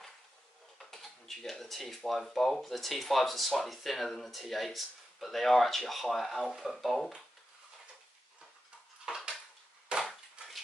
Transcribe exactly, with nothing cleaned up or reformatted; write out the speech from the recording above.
And you get the T five bulb. The T fives are slightly thinner than the T eights, but they are actually a higher output bulb.